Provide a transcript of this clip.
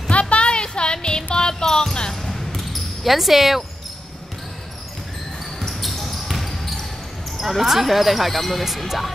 阿包要上面幫一幫啊！忍笑。我都知佢一定係咁樣嘅選擇。